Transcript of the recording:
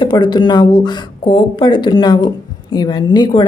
పడుతున్నావు, కోప్పడుతున్నావు, ఇవన్నీ కూడా.